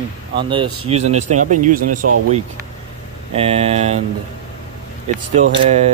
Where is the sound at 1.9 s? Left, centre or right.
Right.